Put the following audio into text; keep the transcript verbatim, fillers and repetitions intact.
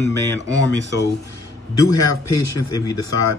Man army. So do have patience if you decide.